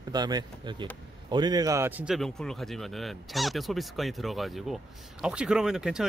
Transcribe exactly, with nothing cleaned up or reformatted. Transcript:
그 다음에 여기 어린애가 진짜 명품을 가지면은 잘못된 소비 습관이 들어가지고, 아, 혹시 그러면은 괜찮.